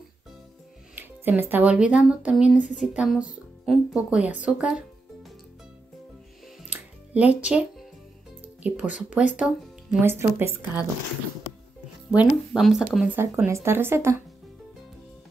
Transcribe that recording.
Se me estaba olvidando, también necesitamos un poco de azúcar, leche y por supuesto nuestro pescado. Bueno, vamos a comenzar con esta receta.